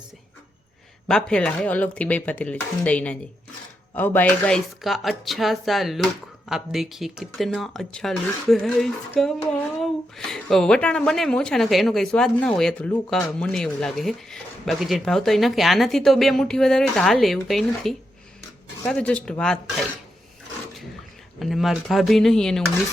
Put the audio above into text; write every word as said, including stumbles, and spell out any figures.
બાફેલા હે, અલગથી બાફા એટલે છુંદાઈ ના જાય. अब आएगा इसका अच्छा सा लुक। आप देखिए, कितना अच्छा लुक है इसका, વાવ. વટાણા બને એમ ઓછા નાખે, એનો કંઈ સ્વાદ ના હોય, આ તો લુક આવે, મને એવું લાગે છે. બાકી જે ભાવતો એ નાખે. આનાથી તો બે મુઠ્ઠી વધારે હોય તો હાલે, એવું કંઈ નથી. આ તો જસ્ટ વાત થઈ. અને મારી ભાભી નહીં, એને હું મિસ.